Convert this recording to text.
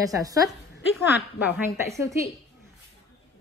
Nhà sản xuất, kích hoạt bảo hành tại siêu thị.